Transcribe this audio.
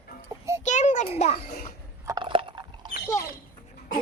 કેમ ગడ్ડા? કેમ?